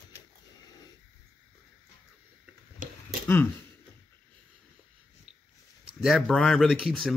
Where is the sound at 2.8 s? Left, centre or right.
Right.